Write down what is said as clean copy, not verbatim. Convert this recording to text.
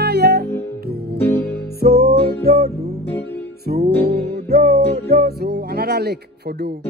Yeah. Do, so, do, do, so, do, do, so. Another lick for do.